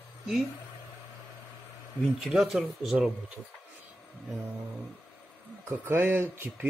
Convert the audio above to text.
И вентилятор заработал. Какая теперь